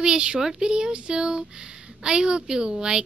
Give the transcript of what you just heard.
Be a short video, so I hope you like.